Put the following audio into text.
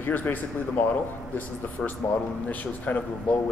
Here's basically the model. This is the first model, and this shows kind of the low